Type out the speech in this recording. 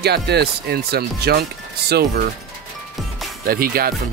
Got this in some junk silver that he got from